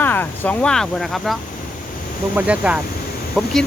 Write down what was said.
2 วาพุ่นนะครับเนาะ เบิ่งบรรยากาศ ผมคิด